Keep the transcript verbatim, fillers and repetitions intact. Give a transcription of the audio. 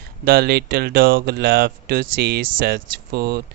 The little dog loved to see such food.